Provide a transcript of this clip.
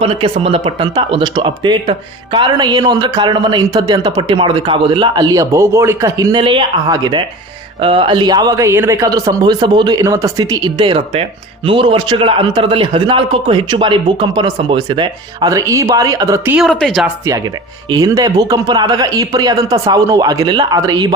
ಭೂಕಂಪನಕ್ಕೆ ಸಂಬಂಧಪಟ್ಟಂತ ಒಂದಷ್ಟು ಅಪ್ಡೇಟ್. ಕಾರಣ ಏನು ಅಂದರೆ, ಕಾರಣವನ್ನು ಇಂಥದ್ದೇ ಅಂತ ಪಟ್ಟಿ ಮಾಡೋದಕ್ಕಾಗೋದಿಲ್ಲ. ಅಲ್ಲಿಯ ಭೌಗೋಳಿಕ ಹಿನ್ನೆಲೆಯೇ ಹಾಗಿದೆ. ಅಲ್ಲಿ ಯಾವಾಗ ಏನು ಬೇಕಾದರೂ ಸಂಭವಿಸಬಹುದು ಎನ್ನುವಂಥ ಸ್ಥಿತಿ ಇದ್ದೇ ಇರುತ್ತೆ. 100 ವರ್ಷಗಳ ಅಂತರದಲ್ಲಿ 14ಕ್ಕೂ ಹೆಚ್ಚು ಬಾರಿ ಭೂಕಂಪನ ಸಂಭವಿಸಿದೆ. ಆದರೆ ಈ ಬಾರಿ ಅದರ ತೀವ್ರತೆ ಜಾಸ್ತಿ ಆಗಿದೆ. ಈ ಹಿಂದೆ ಭೂಕಂಪನ ಆದಾಗ ಈ ಪರಿಯಾದಂಥ ಸಾವು ನೋವು ಆಗಿರಲಿಲ್ಲ. ಆದರೆ ಈ